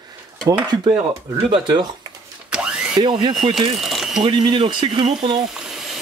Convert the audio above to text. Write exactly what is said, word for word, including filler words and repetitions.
On récupère le batteur et on vient fouetter pour éliminer donc ces grumeaux pendant.